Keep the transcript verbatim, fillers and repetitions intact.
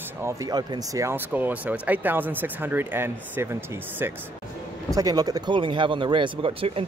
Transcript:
Of the Open C L score, so it's eight thousand six hundred seventy-six. Taking a look at the cooling we have on the rear, so we've got two